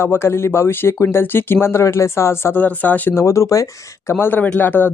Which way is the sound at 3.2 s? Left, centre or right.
Left.